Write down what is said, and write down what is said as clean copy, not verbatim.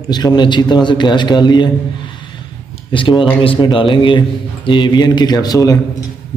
इसको हमने अच्छी तरह से क्रैश कर लिया है। इसके बाद हम इसमें डालेंगे ये एवियन के कैप्सूल है।